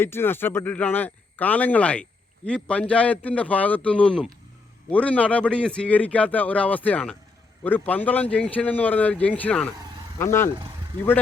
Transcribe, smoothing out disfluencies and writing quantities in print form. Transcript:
Light നഷ്ടപ്പെട്ടിട്ടാണ് കാലങ്ങളായി. ഈ പഞ്ചായത്തിന്റെ ഭാഗത്തു നിന്നും ഒരു നടപടിയും സ്വീകരിക്കാത്ത ഒരവസ്ഥയാണ്. ഒരു പന്തളം ജംഗ്ഷൻ എന്ന് പറയുന്ന ഒരു ജംഗ്ഷനാണ്. എന്നാൽ ഇവിടെ.